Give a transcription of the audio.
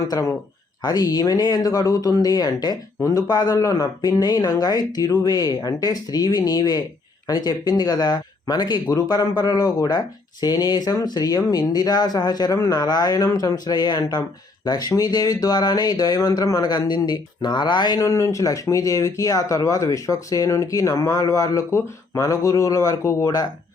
మంత్రము. అది ఈమెనే ఎందుకు అడుగుతుంది అంటే ముందు పాదంలో నప్పిన్నై నంగాయ్ తిరువే అంటే స్త్రీవి నీవే అని చెప్పింది కదా. మనకి గురు పరంపరలో కూడా సేనేశం శ్రియం ఇందిరా సహచరం నారాయణం సంశ్రయే అంటాం. లక్ష్మీదేవి ద్వారానే ఈ ద్వయమంత్రం మనకు అందింది. నారాయణుని నుంచి లక్ష్మీదేవికి, ఆ తర్వాత విశ్వక్సేనునికి, నమ్మాళ్వార్లకు, మన గురువుల వరకు కూడా.